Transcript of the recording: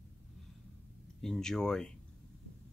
Enjoy.